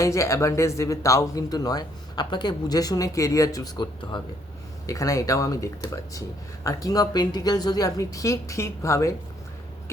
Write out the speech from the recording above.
যে অ্যাডভান্টেজ দেবে তাও কিন্তু নয়, আপনাকে বুঝে শুনে কেরিয়ার চুজ করতে হবে। এখানে এটাও আমি দেখতে পাচ্ছি। আর king of pentacles যদি আপনি ঠিকভাবে।